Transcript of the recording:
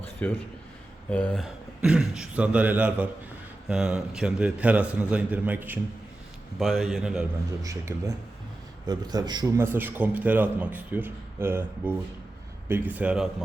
İstiyor. Şu sandalyeler var. Kendi terasınıza indirmek için bayağı yeniler bence bu şekilde. Öbür taraf şu mesela şu kompütere atmak istiyor. Bu bilgisayara atmak.